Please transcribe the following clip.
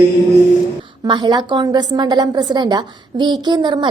മഹിളാ കോൺഗ്രസ് മണ്ഡലം president VK Nirmala.